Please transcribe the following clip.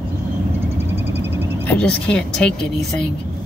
I just can't take anything.